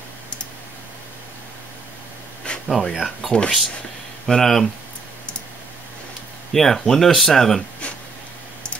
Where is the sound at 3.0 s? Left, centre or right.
Centre.